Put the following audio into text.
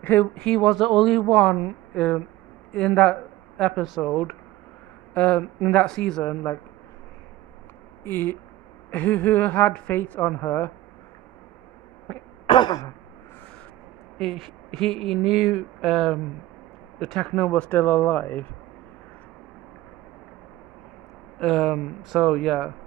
He was the only one in that episode, in that season, like, he who had faith on her. He knew the Techno was still alive. So yeah.